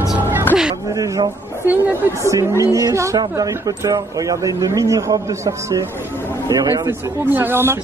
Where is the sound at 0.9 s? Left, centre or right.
Right.